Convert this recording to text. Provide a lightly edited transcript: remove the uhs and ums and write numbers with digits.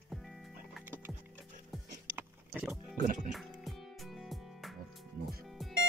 Нос.